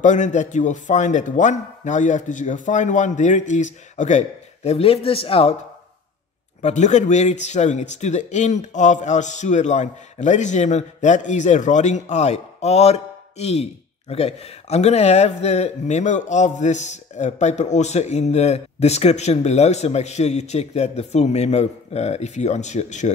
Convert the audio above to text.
Component that you will find at 1. Now you have to go find one. There it is. Okay, they've left this out, but look at where it's showing. It's to the end of our sewer line. And ladies and gentlemen, that is a rotting eye, RE. Okay, I'm going to have the memo of this paper also in the description below, so make sure you check that, the full memo, if you're unsure.